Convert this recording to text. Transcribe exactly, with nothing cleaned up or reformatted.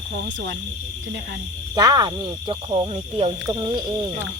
ของสวนใช่ไหมคะนี่ จ้า นี่เจ้าของนี่เกี่ยวอยู่ตรงนี้เอง บอก